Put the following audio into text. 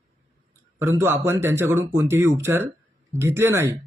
परंतु आपण त्यांच्याकडून कोणतेही उपचार घेतले नाही.